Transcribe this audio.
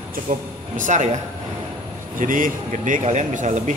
Cukup besar ya. Jadi gede, kalian bisa lebih.